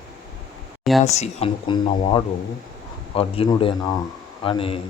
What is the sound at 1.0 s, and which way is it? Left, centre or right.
Speech, left.